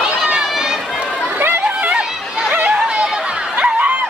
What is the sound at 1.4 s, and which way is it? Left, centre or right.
Chatter, right.